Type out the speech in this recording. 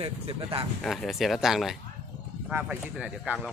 เสียบหน้าต่าง อ่ะเดี๋ยวเสียบหน้าต่างหน่อย ภาพไฟชิดไปไหนเดี๋ยวกลางลอง